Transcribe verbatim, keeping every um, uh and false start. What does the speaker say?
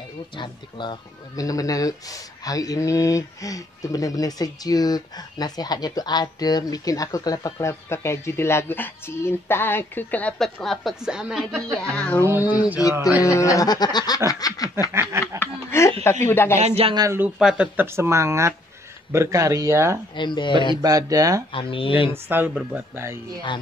Uh, cantik loh. Bener-bener hari ini itu bener-bener sejuk. Nasihatnya tuh adem, bikin aku kelepak-kelepak kayak judul lagu Cintaku Kelepak-kelepak sama dia. Oh, Hmm, gitu. Tapi udah nggak. Dan jangan lupa tetap semangat berkarya, Ember. Beribadah, Amin. Dan selalu berbuat baik. Iya.